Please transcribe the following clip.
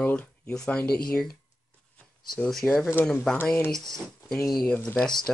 You'll find it here. So if you're ever going to buy any of the best stuff.